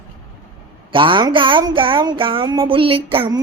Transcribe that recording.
Come, come, come, come, my Bulli, come.